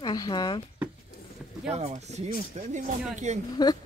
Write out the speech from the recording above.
Ajá. Bueno, sí, usted ni modo que quién.